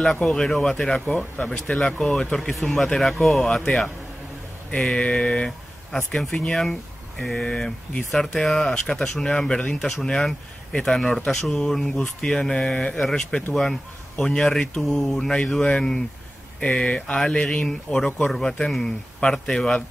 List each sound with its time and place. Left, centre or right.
0.0 s speech: centre
1.0 s speech: left
1.5 s speech: centre
2.3 s speech: centre
3.4 s speech: centre